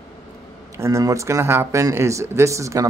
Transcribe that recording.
And then what's going to happen is this is going to